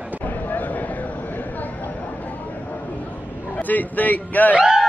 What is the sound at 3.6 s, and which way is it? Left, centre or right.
Speech, left.